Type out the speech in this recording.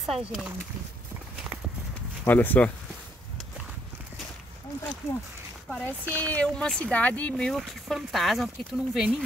Nossa, gente. Olha só. Entra aqui, ó. Parece uma cidade meio que fantasma, porque tu não vê ninguém.